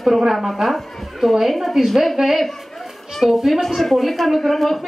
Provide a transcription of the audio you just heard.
Προγράμματα. Το ένα της WWF, στο οποίο είμαστε σε πολύ καλό δρόμο, έχουμε